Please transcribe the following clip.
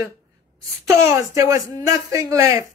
stores. There was nothing left.